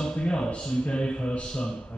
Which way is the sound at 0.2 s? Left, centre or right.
Left.